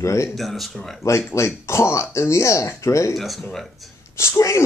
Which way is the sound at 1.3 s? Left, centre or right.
Left.